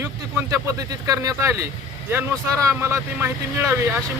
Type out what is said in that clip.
नियुक्ती कोणत्या पद्धतीत करण्यात आली यानुसार आम्हाला ती माहिती मिळावी अशी.